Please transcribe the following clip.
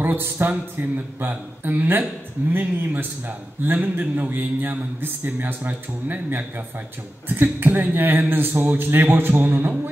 ፕሮቴስታንት የሚባል እምነት ምን ይመስላል? ለምንድን ነው የእኛ መንግስት የሚያስራቸውና የሚያጋፋቸው? ትክክለኛ ይህንን ሰዎች ሌቦች ሆኑ ነው?